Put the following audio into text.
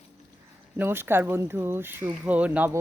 নমস্কার বন্ধু, শুভ নব।